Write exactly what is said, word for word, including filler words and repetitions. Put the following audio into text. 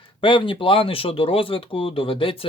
Певні плани щодо розвитку доведеться.